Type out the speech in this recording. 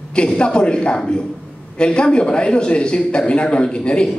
Que está por el cambio. El cambio para ellos es decir, terminar con el kirchnerismo.